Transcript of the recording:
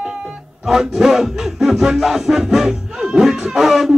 Unto the philosophy which own.